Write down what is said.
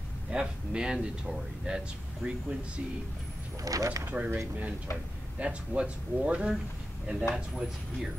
F mandatory, that's frequency or respiratory rate mandatory. That's what's ordered and that's what's here.